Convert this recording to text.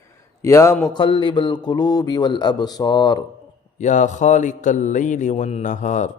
யா முகல்லிபல் குலூபி வல் அப்சார், யா ஹாலிகல் லைலி வன் நஹார்.